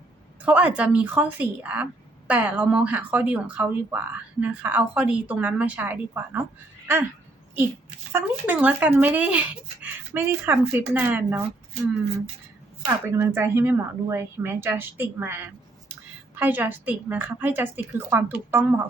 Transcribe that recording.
เขาอาจจะมีข้อเสีย แต่เรามองหาข้อดีของเขาดีกว่านะคะ เอาข้อดีตรงนั้นมาใช้ดีกว่าเนาะอ่ะอีกสักนิดนึงแล้วกันไม่ได้ทำคลิปนานเนาะฝากเป็นกำลังใจให้แม่หมอด้วยเห็นไหม Justice มาไพ่ Justice นะคะไพ่ Justice คือความถูกต้องเหมาะ